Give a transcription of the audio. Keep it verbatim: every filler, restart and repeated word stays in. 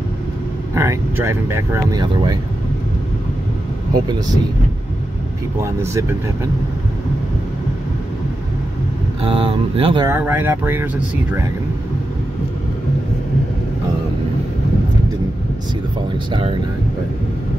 All right, driving back around the other way. Hoping to see people on the Zippin' Pippin. Um, you know, there are ride operators at Sea Dragon. Um, didn't see the Falling Star or not, but.